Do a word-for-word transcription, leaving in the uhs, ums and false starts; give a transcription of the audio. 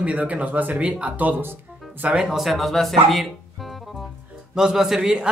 Un video que nos va a servir a todos, ¿saben? O sea, nos va a servir, nos va a servir a